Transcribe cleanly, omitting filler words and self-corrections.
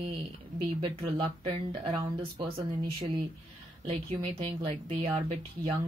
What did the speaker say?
Be a bit reluctant around this person initially. Like you may think like they are a bit young.